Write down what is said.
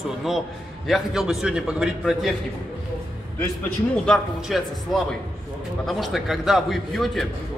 Но я хотел бы сегодня поговорить про технику. То есть почему удар получается слабый? Потому что когда вы бьете,